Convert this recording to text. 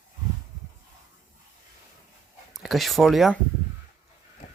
Jakaś folia.